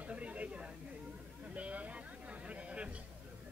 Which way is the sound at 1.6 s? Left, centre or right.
Right.